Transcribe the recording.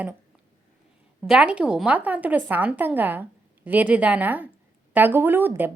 దానికి ఉమాకాంతుడు శాంతంగా, వెర్రిదానా, తగువులు.